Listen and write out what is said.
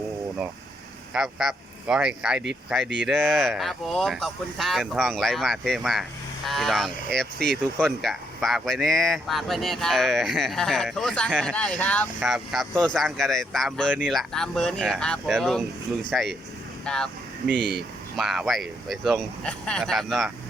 เนาะครับครับก็ให้ขายดิบขายดีเด้อ ครับผมขอบคุณครับ เงินทองไหลมาเทมา ครับ พี่น้อง FC ทุกคนกะฝากไว้แน่ ฝากไว้เนี่ยครับ เออ โทรสั่งก็ได้ครับ ครับครับโทรสั่งก็ได้ตามเบอร์นี่ละ ตามเบอร์นี่ครับผม เดี๋ยวลุงชัย ครับ มีมาไว้ไปส่งนะครับเนาะ